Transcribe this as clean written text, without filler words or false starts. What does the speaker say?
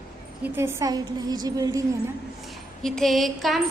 इथे साईडला ही जी बिल्डिंग आहे ना, इथे काम.